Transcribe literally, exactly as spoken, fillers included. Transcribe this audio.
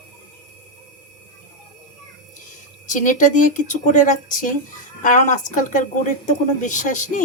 চিনিটা দিয়ে কিছু করে রাখছি, কারণ আজকালকার গুড়ের তো কোনো বিশ্বাস নেই।